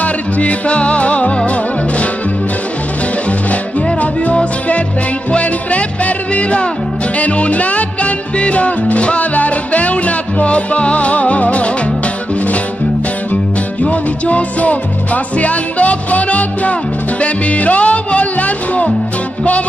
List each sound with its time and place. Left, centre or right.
0.0 s music: left
4.0 s music: left
13.8 s music: left